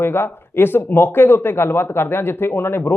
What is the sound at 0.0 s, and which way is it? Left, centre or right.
Speech, left.